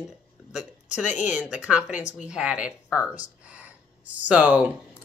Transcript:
To the end, the confidence we had at first. So.